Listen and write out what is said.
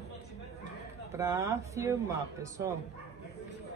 Pra firmar, pessoal.